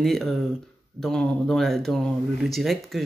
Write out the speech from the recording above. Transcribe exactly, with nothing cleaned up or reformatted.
Euh, dans, dans, la, dans le, le direct que